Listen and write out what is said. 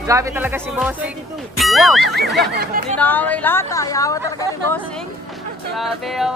Grabe talaga si Bossing. Wow! Dinaway lahat ah. Yawa talaga ni Bossing. Grabe oh.